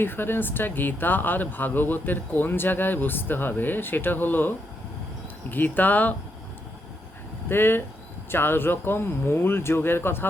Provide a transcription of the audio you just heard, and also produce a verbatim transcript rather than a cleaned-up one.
ডিফারেন্সটা গীতা আর ভাগবতের কোন জায়গায় বুঝতে হবে, সেটা হলো গীতাতে চার রকম মূল যোগের কথা।